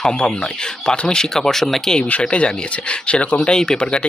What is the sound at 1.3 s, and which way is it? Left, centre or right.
Speech, centre.